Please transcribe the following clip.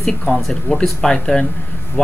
Basic concept, what is Python,